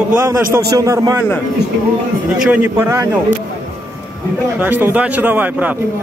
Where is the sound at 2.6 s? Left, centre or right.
Right.